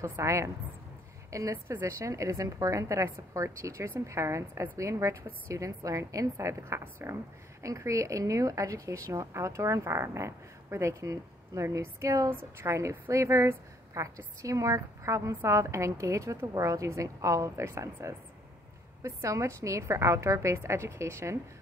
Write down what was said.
Science. In this position, it is important that I support teachers and parents as we enrich what students learn inside the classroom and create a new educational outdoor environment where they can learn new skills, try new flavors, practice teamwork, problem solve, and engage with the world using all of their senses. With so much need for outdoor-based education,